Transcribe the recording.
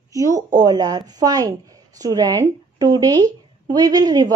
You all are fine. Student, today we will revise.